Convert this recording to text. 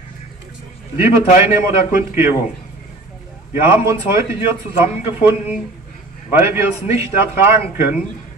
Liebe Teilnehmer der Kundgebung, wir haben uns heute hier zusammengefunden, weil wir es nicht ertragen können,